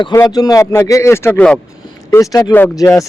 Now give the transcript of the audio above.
খোলার জন্য আপনাকে স্টার্ট লক যে আছে।